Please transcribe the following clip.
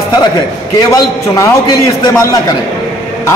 आस्था रखें, केवल चुनाव के लिए इस्तेमाल ना करें।